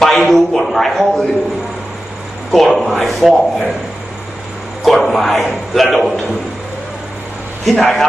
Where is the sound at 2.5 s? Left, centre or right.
Centre.